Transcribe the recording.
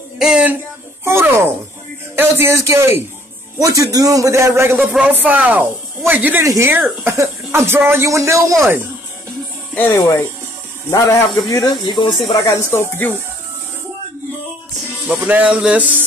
And hold on, LTSK, what you doing with that regular profile? Wait, you didn't hear? I'm drawing you a new one. Anyway, now that I have a computer, you're gonna see what I got in store for you. But for now, let's